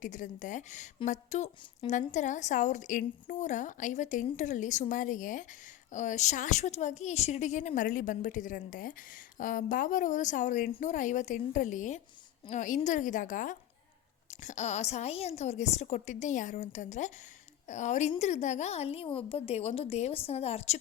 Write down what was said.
ಇದ್ರಂತೆ. ಮತ್ತು ನಂತರ 1858ರಲ್ಲಿ ಸುಮಾರಿಗೆ ಶಾಶ್ವತವಾಗಿ ಶಿರಡಿಗೇ ಮರಳಿ ಬಂದುಬಿಟ್ಟಿದ್ರಂತೆ. ಬಾಬಾರವರು 1858ರಲ್ಲಿ ಹಿಂದಿರುಗಿದಾಗ ಸಾಯಿ ಅಂತ ಅವ್ರಿಗೆ ಹೆಸರು ಕೊಟ್ಟಿದ್ದೇ ಯಾರು ಅಂತಂದರೆ, ಅವ್ರು ಹಿಂದಿರುಗಿದಾಗ ಅಲ್ಲಿ ಒಂದು ದೇವಸ್ಥಾನದ.